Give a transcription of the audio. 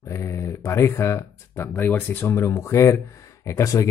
pareja, da igual si es hombre o mujer, en el caso de que